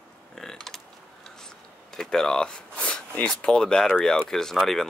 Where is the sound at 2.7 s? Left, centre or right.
Left.